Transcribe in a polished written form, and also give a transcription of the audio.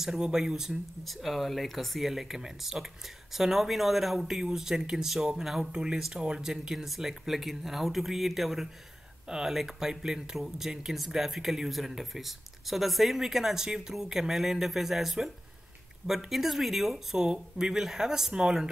Server by using like a CLI commands. Okay, so now we know that how to use Jenkins job and how to list all Jenkins like plugin and how to create our like pipeline through Jenkins graphical user interface. So the same we can achieve through command line interface as well. But in this video, so we will have a small